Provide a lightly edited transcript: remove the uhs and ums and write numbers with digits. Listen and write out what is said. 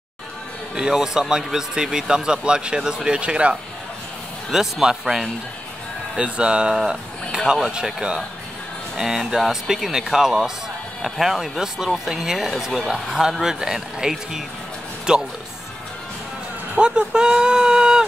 Yo, what's up, MonkeyBiz TV? Thumbs up, like, share this video, check it out. This, my friend, is a color checker. And speaking to Carlos, apparently this little thing here is worth $180. What the fuck?